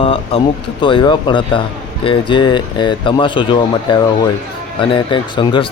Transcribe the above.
અમુક તત્વો એવા પણ હતા કે જે તમાશો જોવા માટે આવ્યા હોય અને કંઈક સંઘર્ષ.